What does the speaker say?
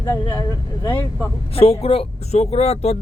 રહી. છોકરો હતો.